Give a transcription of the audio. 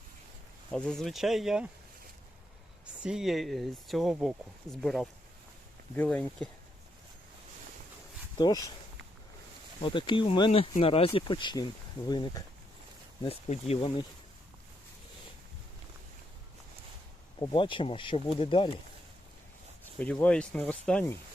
А зазвичай я з цього боку збирав біленькі. Тож, отакий у мене наразі почин виник несподіваний. Побачимо, що буде далі. Сподіваюсь, не останній.